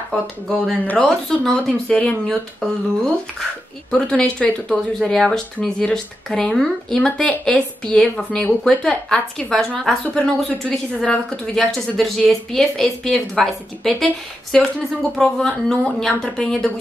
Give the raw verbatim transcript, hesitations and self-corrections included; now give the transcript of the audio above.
От Golden Rose, от новата им серия Nude Look. Първото нещо е ето този озаряващ, тонизиращ крем. Имате Ес Пи Еф в него, което е адски важно. Аз супер много се очудих и се зарадвах, като видях, че съдържи Ес Пи Еф. Ес Пи Еф двайсет и пет е. Все още не съм го пробвала, но нямам търпение да го